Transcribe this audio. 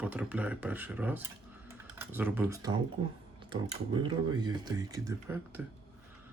Потрапляє перший раз. Зробив ставку. Ставка виграла, є деякі дефекти.